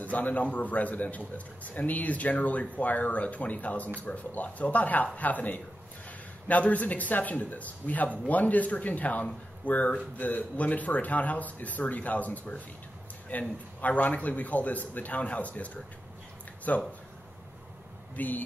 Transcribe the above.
On a number of residential districts, and these generally require a 20,000 square foot lot, so about half an acre. Now there's an exception to this. We have one district in town where the limit for a townhouse is 30,000 square feet. And ironically, we call this the townhouse district. So the